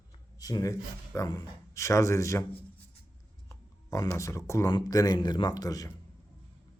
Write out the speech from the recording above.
Şimdi ben bunu şarj edeceğim. Ondan sonra kullanıp deneyimlerimi aktaracağım.